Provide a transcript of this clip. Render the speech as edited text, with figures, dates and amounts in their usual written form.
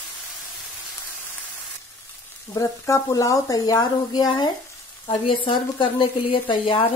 व्रत का पुलाव तैयार हो गया है। अब ये सर्व करने के लिए तैयार।